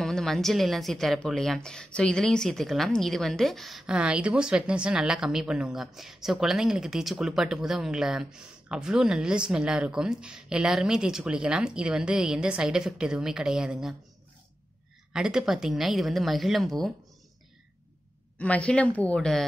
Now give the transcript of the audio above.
வந்து மஞ்சள் எல்லாம் சேர்த்து அரைப்போம் இல்லையா, ஸோ இதுலேயும் சேர்த்துக்கலாம். இது வந்து இதுவும் ஸ்வெட்னஸை நல்லா கம்மி பண்ணுங்க. ஸோ குழந்தைங்களுக்கு தேய்ச்சி குளிப்பாட்டும் போது அவங்கள அவ்வளோ நல்ல ஸ்மெல்லாக இருக்கும். எல்லாருமே தேய்ச்சி குளிக்கலாம். இது வந்து எந்த சைடு எஃபெக்ட் எதுவுமே கிடையாதுங்க. அடுத்து பார்த்திங்கன்னா இது வந்து மகிழம்பூ. மகிழம்பூவோட